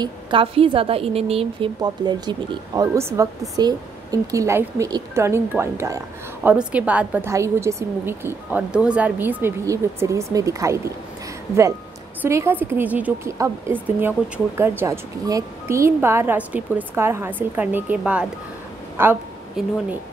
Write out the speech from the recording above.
काफ़ी ज़्यादा इन्हें name fame popularity मिली और उस वक्त से इनकी लाइफ में एक टर्निंग पॉइंट आया और उसके बाद बधाई हो जैसी मूवी की और 2020 में भी ये वेब सीरीज़ में दिखाई दी। सुरेखा सिकरी जी जो कि अब इस दुनिया को छोड़कर जा चुकी हैं, 3 बार राष्ट्रीय पुरस्कार हासिल करने के बाद अब इन्होंने।